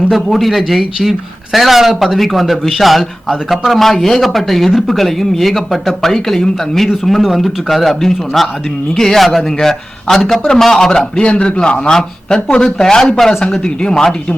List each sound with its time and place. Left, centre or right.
0.1 s a man's voice: centre